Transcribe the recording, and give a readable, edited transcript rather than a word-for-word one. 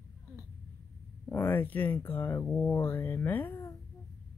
I think I wore him out.